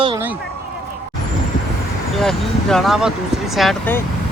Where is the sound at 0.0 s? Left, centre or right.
Centre.